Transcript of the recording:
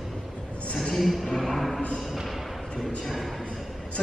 Satria lalàna izy dia ho tiavina izy.